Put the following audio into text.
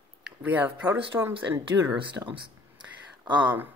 We have protostomes and deuterostomes.